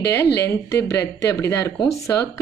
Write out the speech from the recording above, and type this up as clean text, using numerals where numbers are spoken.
Length, breadth அப்படி தான் இருக்கும். சர்க்கிள்.